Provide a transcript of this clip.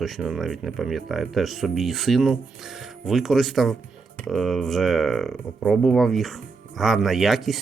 Точно навіть не пам'ятаю. Теж собі і сину використав, вже опробував їх. Гарна якість.